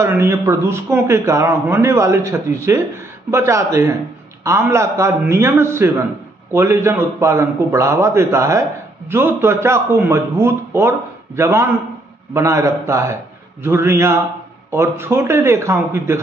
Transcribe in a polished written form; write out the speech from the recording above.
पर्यावरणीय प्रदूषकों के कारण होने वाले क्षति से बचाते हैं। आंवला का नियमित सेवन कोलेजन उत्पादन को बढ़ावा देता है, जो त्वचा को मजबूत और जवान बनाए रखता है। झुर्रियाँ और छोटे रेखाओं की।